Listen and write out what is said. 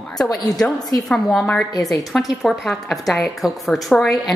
So what you don't see from Walmart is a 24-pack of Diet Coke for Troy and